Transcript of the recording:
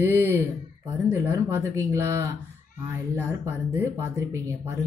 பருந்து எல்லாரும் பார்த்துருக்கீங்களா? எல்லாரும் பருந்து பார்த்துருப்பீங்க. பருந்து.